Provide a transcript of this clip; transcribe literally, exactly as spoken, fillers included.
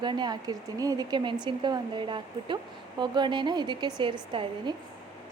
ಒಗ್ಗರಣೆ ಹಾಕಿರ್ತೀನಿ. ಇದಕ್ಕೆ ಮೆಣಸಿನ್ಕಾಯಿ ಒಂದೆರಡು ಹಾಕ್ಬಿಟ್ಟು ಒಗ್ಗರಣೆನ ಇದಕ್ಕೆ ಸೇರಿಸ್ತಾ ಇದ್ದೀನಿ.